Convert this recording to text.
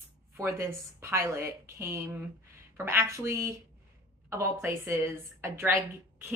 for this pilot came from actually, of all places, a drag